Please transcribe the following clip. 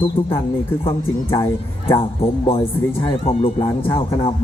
ทุกท่านนี่คือความจริงใจจากผมบอยสิริชัยพร้อมลูกหลานชาวคณะ